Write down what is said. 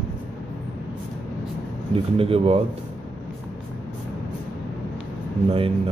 लिखने के बाद 9।